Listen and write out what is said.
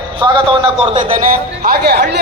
ಸ್ವಾಗತವನ್ನ ಕೋರ್ತಾ ಇದ್ದೇನೆ. ಹಾಗೆ ಹಳ್ಳಿ.